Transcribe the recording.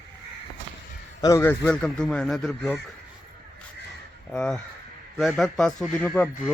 Hello guys, welcome to my another vlog. প্ৰায়ভাগ 5-6 দিনৰ পৰা।